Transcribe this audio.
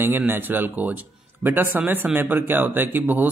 Natural cause. बेटा समय समय पर क्या होता है कि बहुत